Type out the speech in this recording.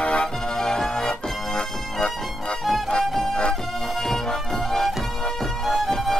(no speech)